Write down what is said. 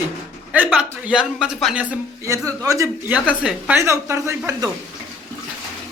এই বাথরুম ইয়ার মাঝে পানি আছে, ওই যে ইয়াতে আছে, পানি দাও, তাড়াতাড়ি পানি দাও।